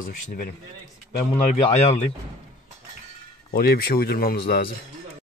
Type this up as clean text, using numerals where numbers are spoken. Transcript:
Şimdi benim. Ben bunları bir ayarlayayım. Oraya bir şey uydurmamız lazım.